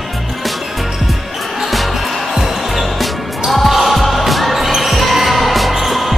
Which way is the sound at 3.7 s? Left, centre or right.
Centre.